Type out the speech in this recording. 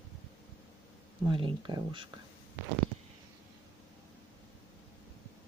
Маленькое ушко.